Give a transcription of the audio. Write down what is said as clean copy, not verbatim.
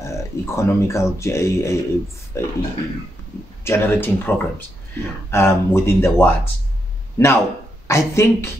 economical generating programs within the wards. Now, I think